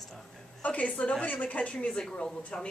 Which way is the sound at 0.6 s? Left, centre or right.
Left.